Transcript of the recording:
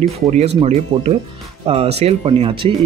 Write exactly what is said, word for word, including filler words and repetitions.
Four years முன்னாடியே போட்டு sale பண்ணியாச்சு.